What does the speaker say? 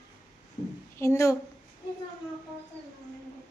എന്തോ?